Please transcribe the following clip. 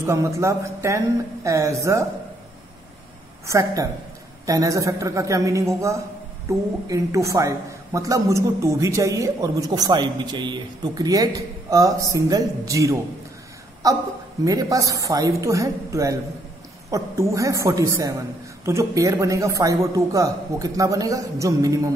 का मतलब 10 as a factor. 10 as a factor का क्या मीनिंग होगा? 2 into 5, मतलब मुझको 2 भी चाहिए और मुझको 5 भी चाहिए to create a single zero. अब मेरे पास 5 तो है 12 और 2 है 47, तो जो पेयर बनेगा 5 और 2 का वो कितना बनेगा? जो मिनिमम।